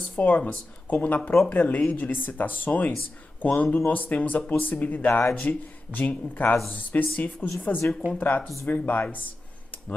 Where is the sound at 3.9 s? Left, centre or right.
Left.